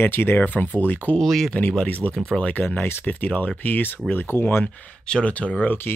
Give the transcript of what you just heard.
Anti there from Fooly Cooly, if anybody's looking for like a nice $50 piece, really cool one. Shoto Todoroki.